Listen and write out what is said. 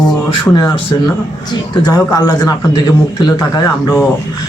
শুনে আসছেন না? তো যাই হোক, আল্লাহ যেন আপনাদেরকে মুখ তুলে তাকায়, আমরাও।